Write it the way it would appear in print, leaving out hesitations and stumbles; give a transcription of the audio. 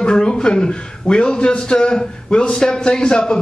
Group, and we'll just we'll step things up a